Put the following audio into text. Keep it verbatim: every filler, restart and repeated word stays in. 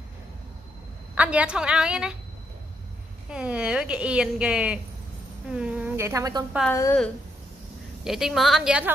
អត់និយាយថងឲ្យណាហេគេអៀនគេនិយាយថាម៉េចកូនពៅនិយាយតិចមើលអត់និយាយថង។